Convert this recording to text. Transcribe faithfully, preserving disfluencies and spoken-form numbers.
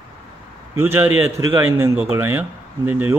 요 자리에 들어가 있는 거걸랑요. 근데 이제 요